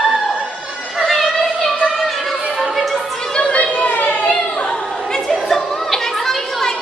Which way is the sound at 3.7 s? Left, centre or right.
Left.